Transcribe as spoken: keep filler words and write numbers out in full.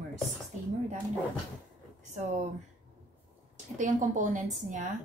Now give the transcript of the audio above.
Steamer, dami naman. So, ito yung components niya.